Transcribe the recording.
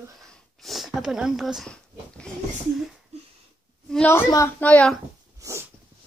Aber ein anderes. Nochmal, naja.